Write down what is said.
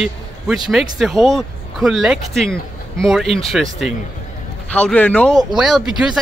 Which makes the whole collecting more interesting. How do I know? Well, because